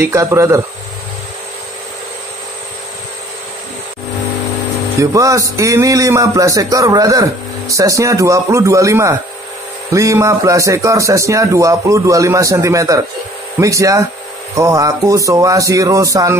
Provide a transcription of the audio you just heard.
Ikat brother. Yo bos, ini 15 ekor brother. Size-nya 20-25. 15 ekor, size-nya 20-25 cm. Mix ya. Kohaku, Sowa, Shiro, San.